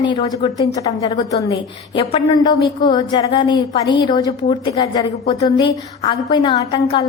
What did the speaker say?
ఈ రోజు గుర్తించడం జరుగుతుంది. ఎప్పటి నుండో మీకు జరగని పని ఈ రోజు పూర్తిగా జరిగిపోతుంది. ఆగిపోయిన ఆటంకాలు.